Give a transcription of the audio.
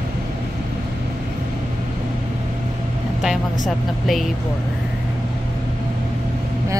Tayo magsarap na flavor.